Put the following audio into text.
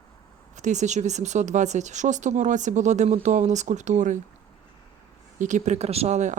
В 1826 році було демонтовано скульптури, які прикрашали.